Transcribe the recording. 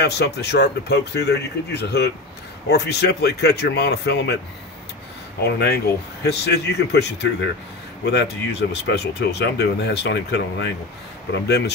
Have something sharp to poke through there, you could use a hook, or if you simply cut your monofilament on an angle, you can push it through there without the use of a special tool. So I'm doing that. It's not even cut on an angle, but I'm demonstrating.